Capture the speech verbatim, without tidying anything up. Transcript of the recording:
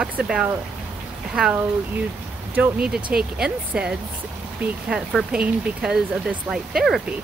Talks about how you don't need to take N SAIDs because, for pain because of this light therapy.